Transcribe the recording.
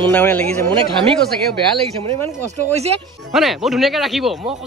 ডাঙৰীয়া লাগিছে, মানে ঘামি গৈছে, বেয়া লাগিছে, মানে ইমান কষ্ট কৰিছে, হয় নাই? বহুত ধুনীয়াকৈ ৰাখিব মই।